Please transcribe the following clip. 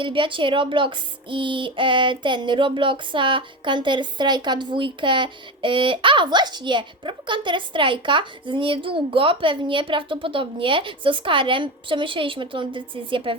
Uwielbiacie Roblox i ten Robloxa, Counter Strike'a dwójkę. A właśnie, propos Counter Strike'a, z niedługo pewnie, prawdopodobnie z Oskarem przemyśleliśmy tą decyzję pewnie.